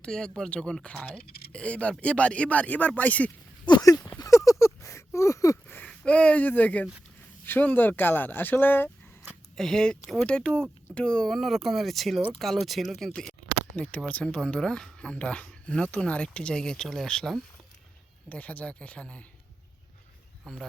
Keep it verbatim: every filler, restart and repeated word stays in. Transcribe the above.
তো একবার যখন খায়, এইবার এবার এবার এবার পাইছি। এই যে দেখেন সুন্দর কালার। আসলে হে ওইটা একটু একটু অন্য রকমের ছিল, কালো ছিল, কিন্তু দেখতে পাচ্ছেন বন্ধুরা, আমরা নতুন আরেকটি জায়গায় চলে আসলাম। দেখা যাক এখানে আমরা।